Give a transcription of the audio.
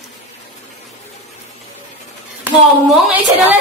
Ngomong aja dah.